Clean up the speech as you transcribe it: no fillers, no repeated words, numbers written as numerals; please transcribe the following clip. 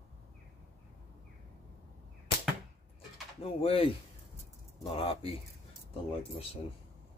No way. Not happy. Don't like missing.